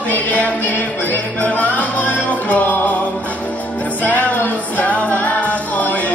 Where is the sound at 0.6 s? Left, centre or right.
Left.